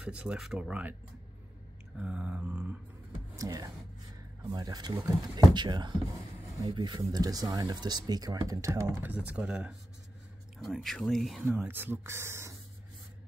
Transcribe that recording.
If it's left or right. Yeah, I might have to look at the picture. Maybe from the design of the speaker I can tell, because it's got a... Actually, no, it looks...